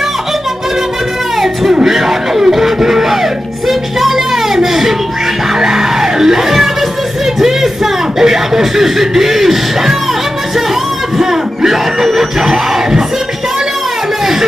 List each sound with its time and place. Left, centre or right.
1.4 s music: centre
4.6 s a sound: centre
5.6 s music: centre
11.1 s music: centre